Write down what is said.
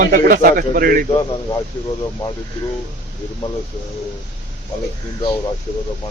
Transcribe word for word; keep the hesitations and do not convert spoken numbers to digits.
ಅಂತ ಕೂಡ ಸಾಕಷ್ಟು ಬಾರಿ ಹೇಳಿದ್ರು. ನನಗೆ ಆಶೀರ್ವಾದ ಮಾಡಿದ್ರು. ನಿರ್ಮಲ ಸ- ಮನಸ್ಸಿನಿಂದ ಅವ್ರು ಆಶೀರ್ವಾದ.